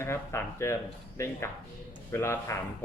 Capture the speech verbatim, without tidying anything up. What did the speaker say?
นะครับสามเกมเด้งกลับ เวลาถาม